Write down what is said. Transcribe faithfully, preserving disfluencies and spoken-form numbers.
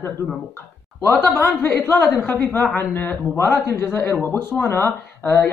دون مقابل. وطبعا في إطلالة خفيفة عن مباراة الجزائر وبوتسوانا.